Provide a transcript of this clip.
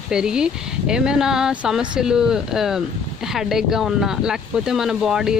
పెరిగి ఏమైనా సమస్యలు హెడేక్గా ఉన్నా లేకపోతే మన బాడీ.